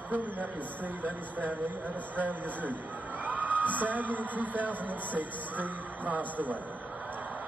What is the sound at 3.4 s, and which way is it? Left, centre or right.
A man's voice, right.